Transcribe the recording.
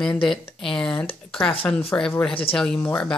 It, and Craft Fun Forever would have to tell you more about.